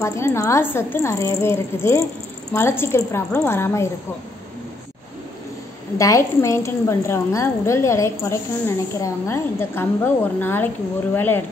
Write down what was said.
பார்த்திங்கன்னா நார் சத்து நிறையவே இருக்குது. மலச்சிக்கல் ப்ராப்ளம் வராமல் இருக்கும். டயட் மெயின்டைன் பண்ணுறவங்க, உடல் எடையை குறைக்கணும்னு நினைக்கிறவங்க இந்த கம்பை ஒரு நாளைக்கு ஒரு வேளை.